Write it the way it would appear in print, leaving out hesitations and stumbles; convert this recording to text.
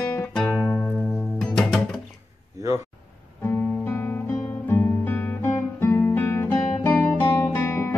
Yo.